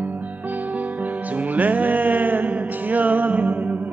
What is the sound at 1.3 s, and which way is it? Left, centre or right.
Music, right.